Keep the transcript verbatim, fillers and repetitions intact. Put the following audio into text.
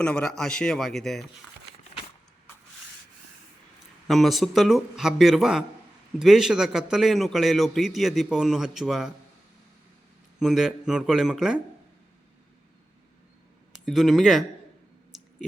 ನವರ ಆಶಯವಾಗಿದೆ. ನಮ್ಮ ಸುತ್ತಲೂ ಹಬ್ಬಿರುವ ದ್ವೇಷದ ಕತ್ತಲೆಯನ್ನು ಕಳೆಯಲು ಪ್ರೀತಿಯ ದೀಪವನ್ನು ಹಚ್ಚುವ. ಮುಂದೆ ನೋಡ್ಕೊಳ್ಳಿ ಮಕ್ಕಳೇ, ಇದು ನಿಮಗೆ.